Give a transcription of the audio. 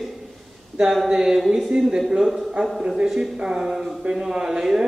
That the within the plot at processit and penal.